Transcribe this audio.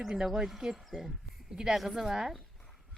Bir günde koydu gitti. İki de kızı var.